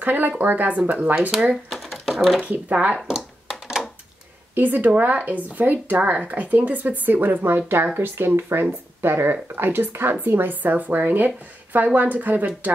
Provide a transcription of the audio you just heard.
Kind of like Orgasm, but lighter. I want to keep that. Isadora is very dark. I think this would suit one of my darker skinned friends better. I just can't see myself wearing it. If I want a kind of a